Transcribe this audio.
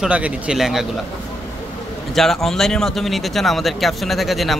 টাকা দিচ্ছে লেহেঙ্গাগুলো। যারা অনলাইনের মাধ্যমে নিতে চান আমাদের ক্যাপশনে থাকা যে নাম্বার।